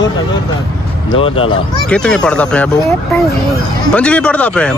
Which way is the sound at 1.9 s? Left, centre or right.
Centre.